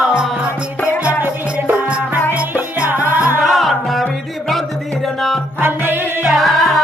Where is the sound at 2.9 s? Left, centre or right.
Right.